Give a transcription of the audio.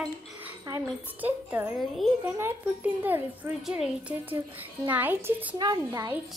And I mixed it thoroughly. Then I put in the refrigerator till night. It's not night.